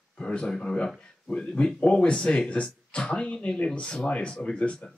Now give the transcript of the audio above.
Birds are going to be up. We always say this tiny little slice of existence.